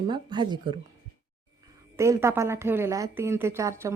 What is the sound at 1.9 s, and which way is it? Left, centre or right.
A woman's voice, centre.